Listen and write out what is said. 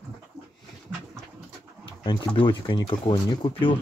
Антибиотика никакого не купил.